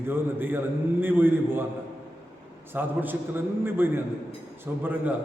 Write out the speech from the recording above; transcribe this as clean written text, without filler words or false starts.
దెయ్యాలన్నీ పోయినాయి పో అన్న, సాధపడి శక్తులన్నీ పోయినాయి అంది. శుభ్రంగా.